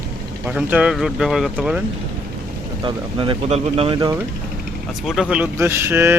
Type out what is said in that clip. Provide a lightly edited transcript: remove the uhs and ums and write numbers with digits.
ভাসানচরের root ব্যবহার করতে পারেন, আপনাদের কোদালপুর নামিয়ে দেওয়া হবে। আজ পটুয়াখালীর উদ্দেশ্যে।